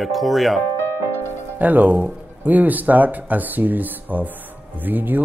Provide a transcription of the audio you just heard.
Korea. Hello, we will start a series of video.